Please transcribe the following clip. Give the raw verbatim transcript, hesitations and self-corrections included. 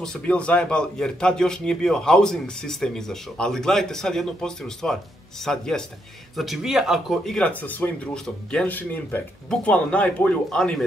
Smo se bili zajebali jer tad još nije bio housing sistem izašao. Ali gledajte sad jednu pozitivnu stvar. Sad jeste. Znači, vi ako igrate sa svojim društvom Genshin Impact, bukvalno najbolju anime.